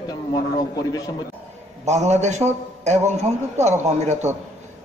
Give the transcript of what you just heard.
মনোরম পরিবেশের মধ্যে। বাংলাদেশত এবং সংযুক্ত আরব আমিরাতত।